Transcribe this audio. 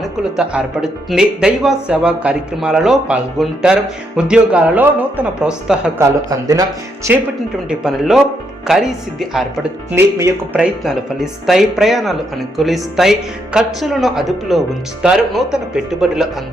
అనుకూలత ఏర్పడుతుంది. దైవ సేవా కార్యక్రమాలలో పాల్గొంటారు. ఉద్యోగాలలో నూతన ప్రోత్సాహకాలు అందిన చేపట్టినటువంటి పనుల్లో కార్యసిద్ధి ఏర్పడుతుంది. మీ యొక్క ప్రయత్నాలు ఫలిస్తాయి. ప్రయాణాలు అనుకూలిస్తాయి. ఖర్చులను అదుపులో ఉంచుతారు. నూతన పెట్టుబడులు.